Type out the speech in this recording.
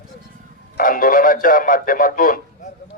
आंदोलनाच्या माध्यमातून.